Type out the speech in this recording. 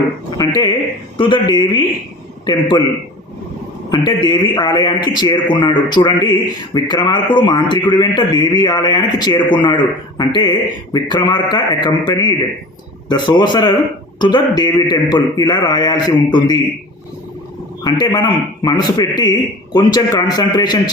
అంటే to the Devi temple అంటే దేవి ఆలయానికి చేరుకున్నాడు. చూడండి, విక్రమార్కుడు మాంత్రికుడి వెంట దేవి ఆలయానికి చేరుకున్నాడు అంటే Vikramarka accompanied the sorcerer to the Devi temple, ఇలా రాయాల్సి ఉంటుంది. అంటే మనం మనసు పెట్టి కొంచెం కాన్సన్ట్రేషన్.